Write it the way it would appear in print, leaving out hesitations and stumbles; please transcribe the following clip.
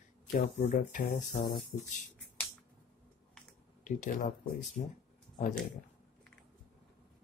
क्या प्रोडक्ट है, सारा कुछ डिटेल आपको इसमें आ जाएगा।